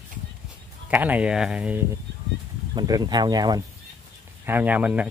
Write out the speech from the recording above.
Cá này mình rình hào nhà mình. Hào nhà mình.